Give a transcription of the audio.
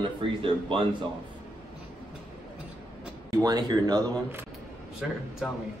Gonna freeze their buns off. You want to hear another one? Sure, tell me.